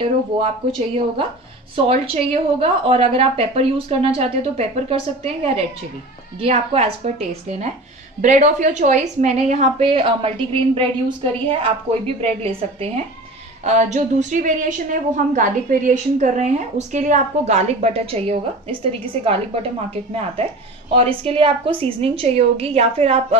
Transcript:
वो आपको चाहिए होगा, सॉल्ट चाहिए होगा, और अगर आप पेपर यूज़ करना चाहते हो तो पेपर कर सकते हैं या रेड चिली, ये आपको as per test लेना है। Bread of your choice, मैंने यहाँ पे multigrain bread use करी है, आप कोई भी ब्रेड ले सकते हैं। जो दूसरी वेरिएशन है वो हम गार्लिक वेरिएशन कर रहे हैं, उसके लिए आपको गार्लिक बटर चाहिए होगा। इस तरीके से garlic butter market में आता है, और इसके लिए आपको सीजनिंग चाहिए होगी, या फिर आप